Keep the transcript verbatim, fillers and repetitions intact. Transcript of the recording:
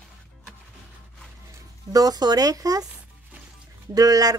Dos orejas. Lo largo.